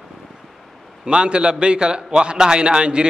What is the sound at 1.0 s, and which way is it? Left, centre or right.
A man's voice, right.